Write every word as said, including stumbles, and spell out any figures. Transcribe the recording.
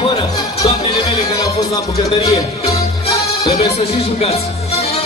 Fără, doamnele mele care au fost la bucătărie, trebuie să și jucați.